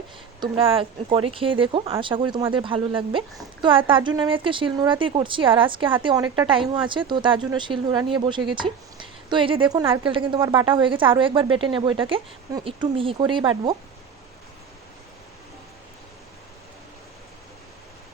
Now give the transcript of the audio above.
তোমরা করে খেয়ে দেখো, আশা করি তোমাদের ভালো লাগবে। তো আর তার জন্য আমি আজকে শিলনোড়াতেই করছি, আর আজকে হাতে অনেকটা টাইমও আছে, তো তার জন্য শিলনোড়া নিয়ে বসে গেছি। তো এই যে দেখো নারকেলটা কিন্তু আমার বাটা হয়ে গেছে, আরও একবার বেটে নেবো এটাকে, একটু মিহি করেই বাটবো।